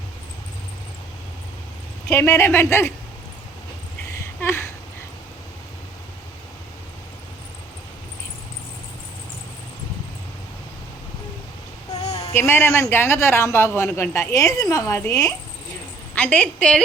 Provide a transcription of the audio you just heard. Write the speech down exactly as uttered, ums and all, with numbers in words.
Cameraman cameraman గంగతో Rambabu అనుకుంటా. ఏ cinema మాది అంటే? తెలి.